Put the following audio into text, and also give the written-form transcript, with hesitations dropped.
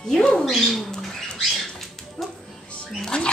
Yoo.